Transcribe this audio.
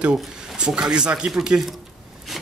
Eu focalizar aqui porque...